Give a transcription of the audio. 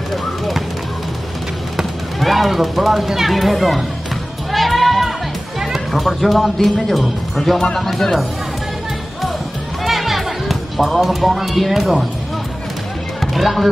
Block jān team Epoon. Rej bar joḷọk ñan team Mājro. Rej joḷọk ṃaantak ñan center. Bar rọọl ball ñan team Epoon.